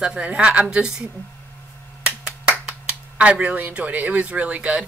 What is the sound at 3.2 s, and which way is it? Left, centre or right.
A woman's voice, centre.